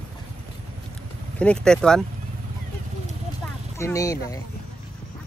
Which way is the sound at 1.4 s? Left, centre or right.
Centre.